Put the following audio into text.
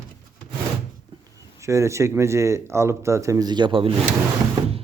Şöyle çekmeceyi alıp da temizlik yapabilirsiniz.